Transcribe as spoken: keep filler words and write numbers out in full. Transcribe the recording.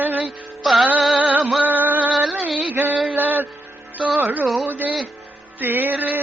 பாமாலைகளால் தொழுதே திரு.